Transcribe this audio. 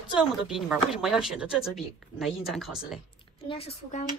这么多笔里面，为什么要选择这支笔来应战考试呢？人家是速干。